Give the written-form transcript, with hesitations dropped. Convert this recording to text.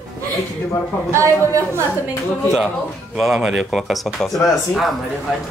É que demora pra botar. Ah, eu vou me arrumar também. Então Tá. Vai lá, Maria, colocar sua calça. Você vai assim? Ah, Maria vai.